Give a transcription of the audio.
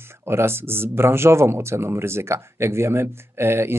oraz z branżową oceną ryzyka. Jak wiemy,